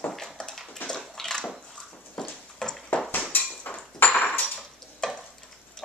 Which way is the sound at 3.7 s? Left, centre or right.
Left.